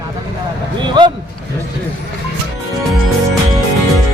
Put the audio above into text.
We want.